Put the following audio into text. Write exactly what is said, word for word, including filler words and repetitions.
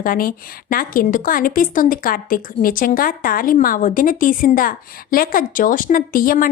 కానీ నాకెందుకో అనిపిస్తుంది కార్తీక్, నిజంగా తాళి మా వదిన తీసిందా లేక జ్యోత్స్న తీయమని.